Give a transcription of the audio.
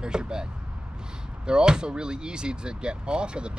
There's your bag. They're also really easy to get off of the